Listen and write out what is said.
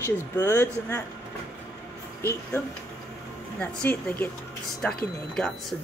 As birds and that eat them, and that's it. They get stuck in their guts and